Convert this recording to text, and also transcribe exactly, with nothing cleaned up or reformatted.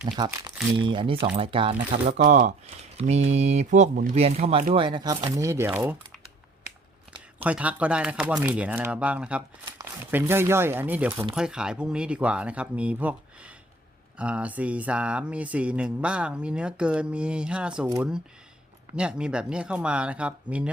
นะครับ มีอันนี้ สอง รายการนะครับ แล้วก็มีพวกหมุนเวียนเข้ามาด้วยนะครับ อันนี้เดี๋ยว ค่อยทักก็ได้นะครับ ว่ามีเหรียญอะไรมาบ้างนะครับ เป็นย่อยๆ อันนี้เดี๋ยวผมค่อยขายพรุ่งนี้ดีกว่านะครับ มีพวก อ่าสี่สามมีสี่หนึ่งบ้าง มีเนื้อเกิน มีห้าศูนย์ เนี่ยมีแบบนี้เข้ามานะครับ มีเนื้อ